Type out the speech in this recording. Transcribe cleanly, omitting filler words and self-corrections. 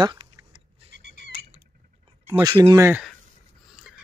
Machine में।